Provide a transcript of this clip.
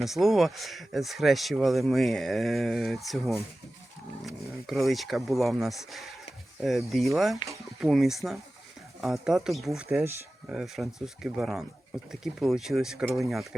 Слово, схрещували ми цього. Кроличка була в нас біла, помісна, а тато був теж французький баран. От такі получились кроленятка.